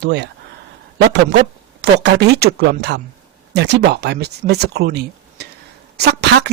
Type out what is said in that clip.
ด้วยอะ แล้วผมก็โฟกัสไปที่จุดรวมธรรมอย่างที่บอกไปเมื่อสักครู่นี้ สักพัก